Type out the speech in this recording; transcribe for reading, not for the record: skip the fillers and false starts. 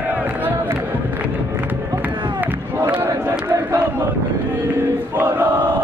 Kalmadı hiç para.